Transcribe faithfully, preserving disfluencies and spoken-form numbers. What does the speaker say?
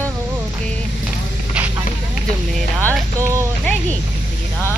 होगे जुमेरात को नहीं।